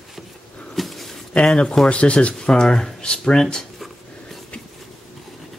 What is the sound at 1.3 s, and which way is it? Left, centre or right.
Speech, centre.